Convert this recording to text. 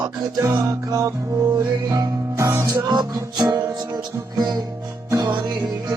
ডাকা ভোরে যখন সূর্য ঢুকে ঘরে।